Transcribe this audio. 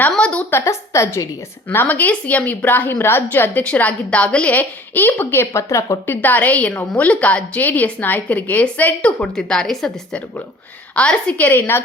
ನಮ್ಮದು ತಟಸ್ಥ ಜೆಡಿಎಸ್. ನಮಗೆ ಸಿಎಂ ಇಬ್ರಾಹಿಂ ರಾಜ್ಯ ಅಧ್ಯಕ್ಷರಾಗಿದ್ದಾಗಲೇ ಈ ಬಗ್ಗೆ ಪತ್ರ ಕೊಟ್ಟಿದ್ದಾರೆ ಎನ್ನುವ ಮೂಲಕ ಜೆಡಿಎಸ್ ನಾಯಕರಿಗೆ ಸೆಡ್ಡು ಹೊಡೆದಿದ್ದಾರೆ ಸದಸ್ಯರುಗಳು. ಅರಸೀಕೆರೆ.